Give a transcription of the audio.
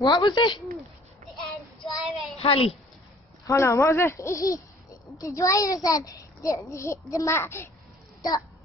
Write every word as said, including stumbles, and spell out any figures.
What was it? The um, driver. Holly. Hold on, what was it? He, the driver said the the, the, ma, the.